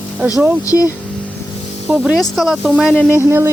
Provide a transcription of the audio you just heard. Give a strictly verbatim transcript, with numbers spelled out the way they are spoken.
Жовті побризкала, то в мене не гнили.